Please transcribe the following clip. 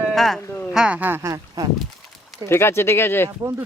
হ্যাঁ হ্যাঁ হ্যাঁ হ্যাঁ হ্যাঁ। ঠিক আছে, ঠিক আছে। বন্ধু।